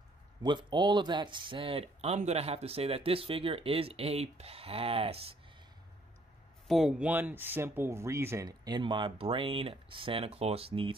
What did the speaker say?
With all of that said, I'm gonna have to say that this figure is a pass. For one simple reason, in my brain, Santa Claus needs